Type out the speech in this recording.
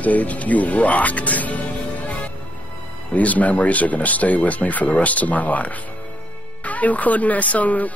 Stage, you rocked. These memories are going to stay with me for the rest of my life. Recording a song.